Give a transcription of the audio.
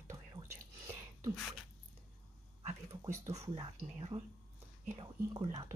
Molto veloce. Dunque, avevo questo foulard nero e l'ho incollato.